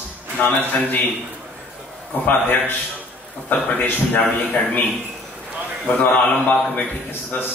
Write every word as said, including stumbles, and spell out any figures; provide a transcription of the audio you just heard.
नानक चंद जी, उपाध्यक्ष Uttar Pradesh Punjabi academy, gurdwara Alambagh committee के सदस्य।